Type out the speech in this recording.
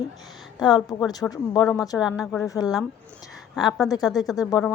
তাই অল্প করে ছোট বড় মাছও রান্না করে ফেললাম। আপনাদের কাদের কাদের বড়।